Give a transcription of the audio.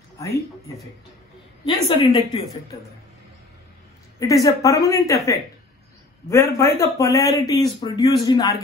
I effect. ಏನ್ sir inductive effect ಅಂದ್ರೆ? It is a permanent effect whereby the polarity is produced in.